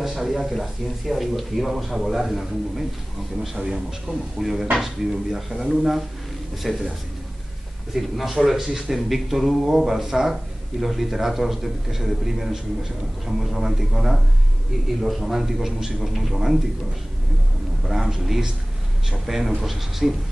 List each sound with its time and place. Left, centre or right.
0.0 s speech: centre
7.9 s speech: centre
17.8 s speech: centre